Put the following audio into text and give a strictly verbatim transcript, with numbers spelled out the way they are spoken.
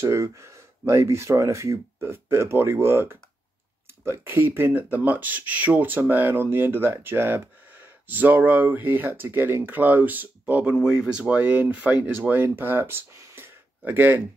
Two, maybe throwing a few bit of body work, but keeping the much shorter man on the end of that jab. Zorro, he had to get in close, bob and weave his way in, feint his way in perhaps. Again,